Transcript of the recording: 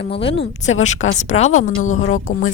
Малину — це важка справа. Минулого року ми